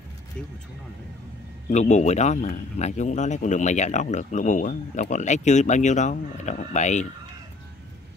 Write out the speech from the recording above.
Thiếu mình xuống đó lấy. Lu bù ở đó mà xuống đó lấy con đường mà giờ đó cũng được, lu bù á, đâu có lấy chưa bao nhiêu đâu, đó bậy.